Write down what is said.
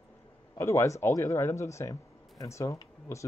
Otherwise, all the other items are the same. And so let's just